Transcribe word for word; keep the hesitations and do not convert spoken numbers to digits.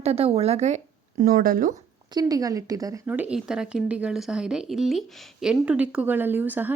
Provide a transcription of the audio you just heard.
ಮಠದ ಒಳಗೆ ನೋಡಲು ಕಿಂಡಿಗಳಿಟ್ಟಿದ್ದಾರೆ ನೋಡಿ, ಈ ತರ ಕಿಂಡಿಗಳು ಸಹ ಇದೆ. ಇಲ್ಲಿ ಎಂಟು ದಿಕ್ಕುಗಳಲ್ಲಿಯೂ ಸಹ.